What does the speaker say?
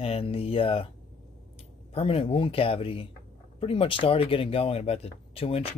And the permanent wound cavity pretty much started getting going at about the 2-inch